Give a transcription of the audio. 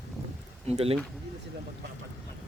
Ang galing. Hindi na sila magpapatpat.